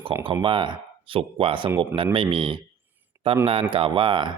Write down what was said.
ของคำว่า สุขกว่าสงบนั้นไม่มี ตำนานกล่าวว่า